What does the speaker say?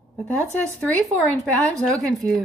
But that says 3 4-inch. I'm so confused.